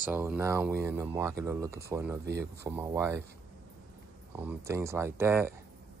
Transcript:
So now we in the market of looking for another vehicle for my wife, things like that.